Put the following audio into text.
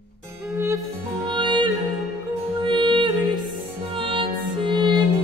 Che fai languire i sensi.